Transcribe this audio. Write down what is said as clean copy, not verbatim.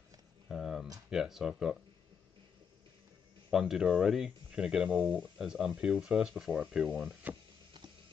Yeah, so I've got one Didda already. I'm going to get them all as unpeeled first before I peel one.